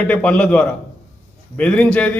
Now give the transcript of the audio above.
పనుల ద్వారా బెదిరించేది.